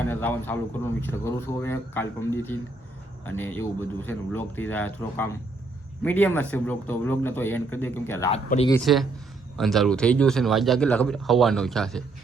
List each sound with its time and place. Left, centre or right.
0.0 s speech: centre
8.3 s speech: centre
8.7 s a man's voice: centre